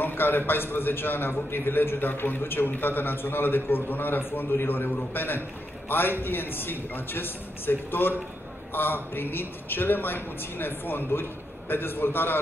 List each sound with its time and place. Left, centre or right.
0.0 s a man's voice: left